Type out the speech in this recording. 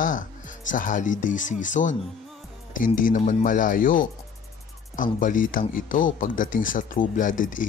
Sa holiday season. Hindi naman malayo ang balitang ito pagdating sa True-Blooded.